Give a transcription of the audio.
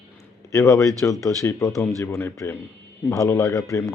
এভাবেই চলতো সেই প্রথম জীবনে প্রেম, ভালো লাগা প্রেম।